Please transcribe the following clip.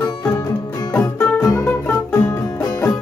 (no speech)